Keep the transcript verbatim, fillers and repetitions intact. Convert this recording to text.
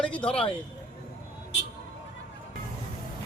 কি ধরা হয়।